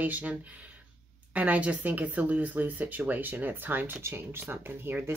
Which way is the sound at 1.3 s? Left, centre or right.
Right.